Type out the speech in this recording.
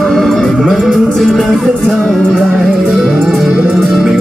มันจะนานสักเท่าไหร ไม่